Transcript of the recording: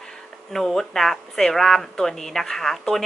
นูดนะเซรั่มตัวนี้นะคะตัว